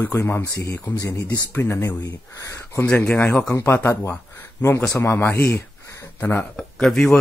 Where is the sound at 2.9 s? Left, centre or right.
Left.